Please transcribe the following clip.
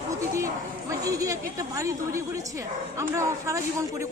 প্রতিটি মানে এই যে এক একটা বাড়ি তৈরি করেছে, আমরা সারা জীবন করে।